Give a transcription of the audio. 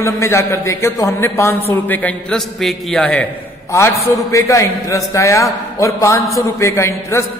में जाकर देखें तो हमने 500 रुपए का इंटरेस्ट पे किया है। 800 रुपए का इंटरेस्ट आया और 500 रुपए का इंटरेस्ट।